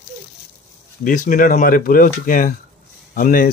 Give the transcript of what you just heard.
20 minute हमारे पूरे हो चुके हैं। हमने।